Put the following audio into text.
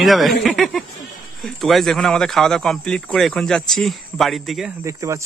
যাবে। তো গাইজ এখন আমাদের খাওয়া দাওয়া কমপ্লিট করে এখন যাচ্ছি বাড়ির দিকে। দেখতে পাচ্ছ।